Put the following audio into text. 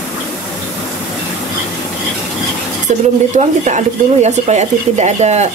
Sebelum dituang kita aduk dulu ya supaya tidak ada